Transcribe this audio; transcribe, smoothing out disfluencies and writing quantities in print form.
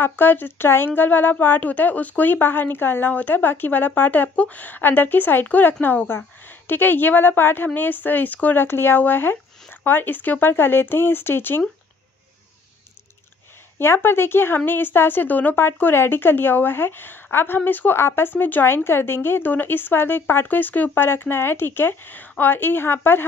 आपका ट्रायंगल वाला पार्ट होता है उसको ही बाहर निकालना होता है, बाकी वाला पार्ट आपको अंदर की साइड को रखना होगा, ठीक है। ये वाला पार्ट हमने इसको रख लिया हुआ है और इसके ऊपर कर लेते हैं स्टिचिंग। यहाँ पर देखिए हमने इस तरह से दोनों पार्ट को रेडी कर लिया हुआ है। अब हम इसको आपस में जॉइन कर देंगे, दोनों इस वाले पार्ट को इसके ऊपर रखना है, ठीक है। और यहाँ पर।